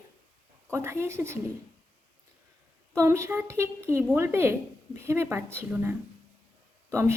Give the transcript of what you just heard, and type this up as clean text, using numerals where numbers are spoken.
কথায় এসেছিলি? তমসা ঠিক কী বলবে ভেবে পাচ্ছিল না। তমসা।